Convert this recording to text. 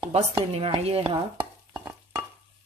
البصلة اللي معي إياها.